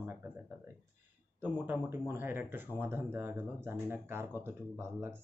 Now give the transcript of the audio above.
একটা দেখা যায়। তো মোটামুটি মনে হয় এর একটা সমাধান দেওয়া গেল, জানি না কার কতটুকু ভালো লাগছে।